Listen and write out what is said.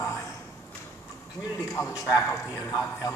Community college faculty are not